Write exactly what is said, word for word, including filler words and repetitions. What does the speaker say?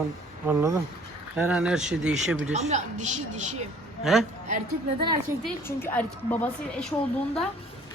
Anladım. Her an her şey değişebilir. Ama dişi dişi. He? Erkek neden erkek değil? Çünkü erkek babası eş olduğunda.